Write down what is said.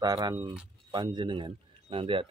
Sekitaran Panjenengan nanti.